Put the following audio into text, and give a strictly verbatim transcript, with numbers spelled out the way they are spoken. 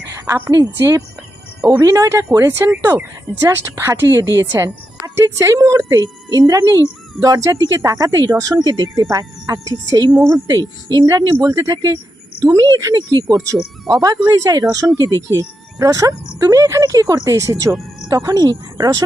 আপনি যে অভিনয়টা করেছেন তো জাস্ট ফাটিয়ে দিয়েছেন। আর ঠিক সেই মুহূর্তে ইন্দ্রাণী দরজার দিকে তাকাতেই রোশনকে দেখতে পায়। আর ঠিক সেই মুহূর্তেই ইন্দ্রাণী বলতে থাকে, তুমি এখানে কি করছো? অবাক হয়ে যায় রোশনকে দেখে। রোশন, তুমি এখানে কি করতে এসেছো? তখনই রোশন।